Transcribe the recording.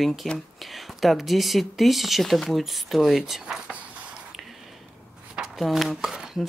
Так, 10 тысяч это будет стоить. Так, ну.